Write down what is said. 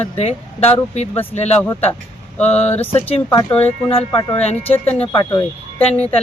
मध्ये दारू पीत बसलेला होता. सचिन पाटोळे, कुणाल पाटोळे आणि चैतन्य पाटोळे त्यांनी त्याला.